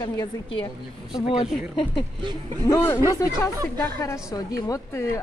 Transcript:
Языке. Вот. Но звучал всегда хорошо. Дим, вот.